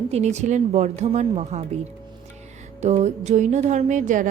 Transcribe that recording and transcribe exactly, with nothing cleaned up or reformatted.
তিনি ছিলেন বর্ধমান মহাবীর। তো জৈন ধর্মের যারা